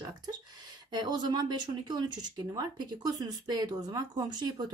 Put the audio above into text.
Olacaktır. O zaman 5, 12, 13 üçgeni var. Peki kosinüs B'de o zaman komşu hipotenüs.